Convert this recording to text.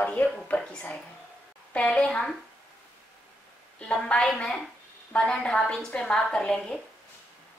और ये ऊपर की साइड है। पहले हम लंबाई में 1.5 इंच पे मार्क कर लेंगे।